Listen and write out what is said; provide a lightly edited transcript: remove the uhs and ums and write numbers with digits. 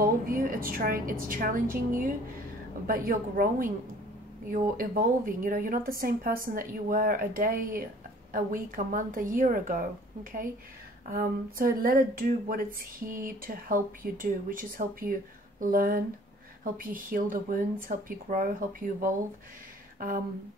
You, it's challenging you, but you're growing, you're evolving. You know, you're not the same person that you were a day, a week, a month, a year ago, okay? So let it do what it's here to help you do, which is help you learn, help you heal the wounds, help you grow, help you evolve.